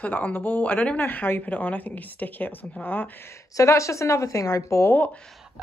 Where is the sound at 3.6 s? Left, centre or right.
Left.